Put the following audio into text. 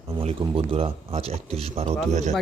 আসসালামু আলাইকুম বন্ধুরা, আজ 31/12/2000।